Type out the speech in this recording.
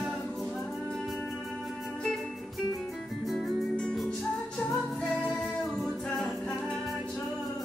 Chochote utakacho.